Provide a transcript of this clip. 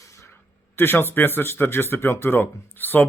1545 rok.